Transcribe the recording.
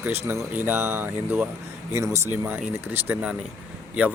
Christian, ఈయన హిందువా, ఈయన ముస్లిమా, ఈయన క్రిస్టియన్ అని.